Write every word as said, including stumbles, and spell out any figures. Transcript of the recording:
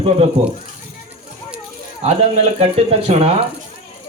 ಕಟ್ಕೋಬೇಕು. ಅದಾದ್ಮೇಲೆ ಕಟ್ಟಿದ ತಕ್ಷಣ.